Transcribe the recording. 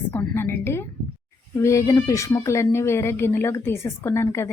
వేసుకుంటున్నానండి. వేగిన ఫిష్ ముక్కలన్నీ వేరే గిన్నెలోకి తీసేసుకున్నాను.